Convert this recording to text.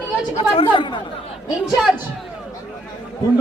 నియోజకవర్గం ఇన్ఛార్జ్.